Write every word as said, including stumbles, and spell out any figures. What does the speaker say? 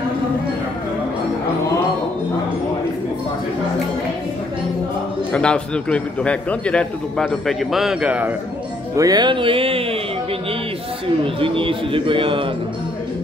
Canal do Clube do Recanto, direto do Bar do Pé de Manga, Goiano e Vinícius, Vinícius e Goiano.